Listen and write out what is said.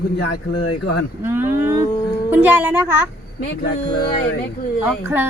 คุณยายเคลยก่อน คุณยายแล้วนะคะ แม่เคลยแม่เคลย อ๋อเคล